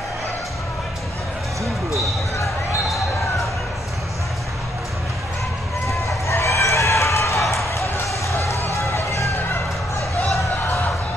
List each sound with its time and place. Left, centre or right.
5.9 s chicken: left
7.7 s basketball bounce: left
8.2 s run: left
8.7 s music: left